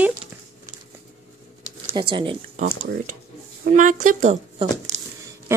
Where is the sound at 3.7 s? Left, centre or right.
Right.